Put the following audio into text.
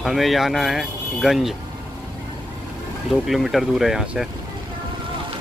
हमें जाना है गंज, 2 किलोमीटर दूर है यहाँ से।